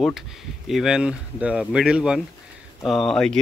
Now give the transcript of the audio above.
Even the middle one, I